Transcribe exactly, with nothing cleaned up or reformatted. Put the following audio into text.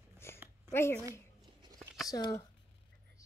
Right here, right here. So.